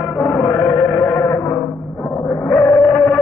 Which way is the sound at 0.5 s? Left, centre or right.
Centre.